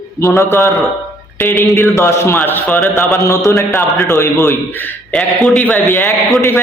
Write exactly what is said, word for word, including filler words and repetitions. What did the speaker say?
মনে কর ট্রেনিং দিল দশ মাস পরে তো আবার নতুন একটা আপডেট হইবই। এক কোটি পাইবি, এক কোটি।